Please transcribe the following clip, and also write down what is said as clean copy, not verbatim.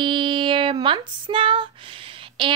Months now.